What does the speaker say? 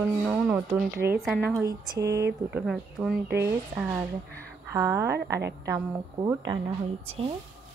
জন্য নতুন ড্রেস আনা হয়েছে, দুটো নতুন ড্রেস আর হার আর একটা মুকুট আনা হয়েছে।